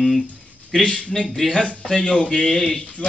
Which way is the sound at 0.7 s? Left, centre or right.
Left.